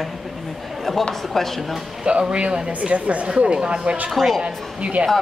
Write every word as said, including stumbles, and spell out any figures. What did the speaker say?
What was the question, though? The Aureolin is different depending on which Cool. brand you get.